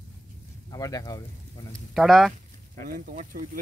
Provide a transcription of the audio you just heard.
আবার দেখা হবে। টাটা। তোমার ছবি তুলে।